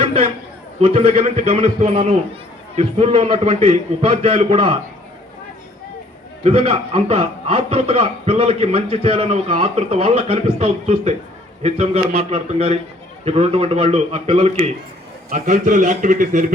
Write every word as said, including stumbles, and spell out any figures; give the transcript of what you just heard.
Time వచ్చిన దగ్గర నుంచి గమనిస్తూ ఉన్నాను, ఈ స్కూల్లో ఉన్నటువంటి ఉపాధ్యాయులు కూడా నిజంగా అంత ఆతృతగా పిల్లలకి మంచి చేయాలన్న ఒక ఆతృత వాళ్ళ కనిపిస్తా ఉంది చూస్తే. హెచ్ఎం గారు మాట్లాడతాం కానీ ఇక్కడ ఉన్నటువంటి వాళ్ళు ఆ పిల్లలకి ఆ కల్చరల్ యాక్టివిటీస్ నేర్పి.